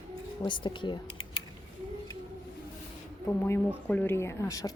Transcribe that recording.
Ось такі, по-моєму, в кольорі.